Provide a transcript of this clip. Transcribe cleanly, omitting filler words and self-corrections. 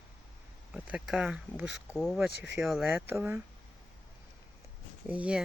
Отака бускова чи фіолетова є.